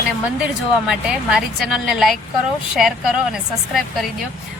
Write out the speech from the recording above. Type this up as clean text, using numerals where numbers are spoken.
અને મંદિર જોવા માટે મારી ચેનલને લાઈક કરો, શેર કરો અને સબસ્ક્રાઈબ કરી દો.